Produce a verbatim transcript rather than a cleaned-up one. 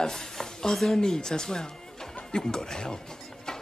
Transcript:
Other needs as well. You can go to hell.